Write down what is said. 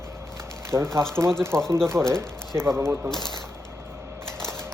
কারণ কাস্টমার যে পছন্দ করে সেভাবে মতন।